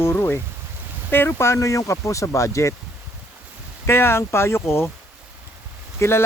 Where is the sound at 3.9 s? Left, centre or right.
Left.